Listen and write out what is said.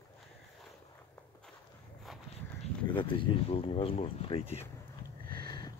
Когда-то здесь было невозможно пройти.